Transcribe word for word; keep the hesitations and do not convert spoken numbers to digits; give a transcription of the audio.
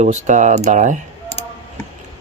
অবস্থা দাঁড়ায়।